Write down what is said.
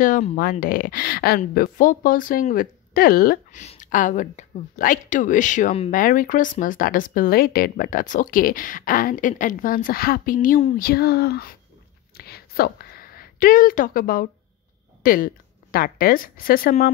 Monday. And before pursuing with Til, I would like to wish you a Merry Christmas. That is belated, but that's okay. And in advance, a Happy New Year. So, today we'll talk about Til, that is Sesamum